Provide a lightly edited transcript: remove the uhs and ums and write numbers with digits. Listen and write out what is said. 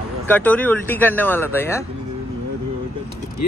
कटोरी उल्टी करने वाला था यार।